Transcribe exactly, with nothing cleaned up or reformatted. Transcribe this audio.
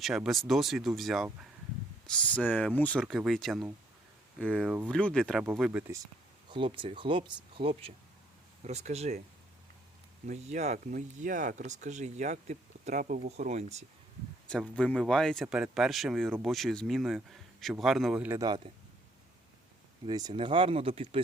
Без досвіду взяв, з е, мусорки витягнув. Е, В люди треба вибитись. Хлопці, хлопць, хлопче, розкажи. Ну як, ну як, розкажи, як ти потрапив в охоронці? Це вимивається перед першою робочою зміною, щоб гарно виглядати. Дивіться, не гарно до підписника.